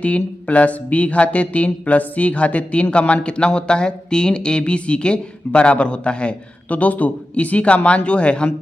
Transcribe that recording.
3 plus B घाते 3 plus सी घाते 3 का मान कितना होता है, 3abc के बराबर होता है। तो दोस्तों इसी का मान जो है हम